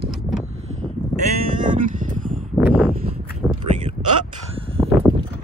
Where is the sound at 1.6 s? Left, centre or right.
Right.